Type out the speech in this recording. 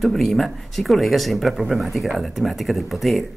Prima, si collega sempre alla problematica, alla tematica del potere.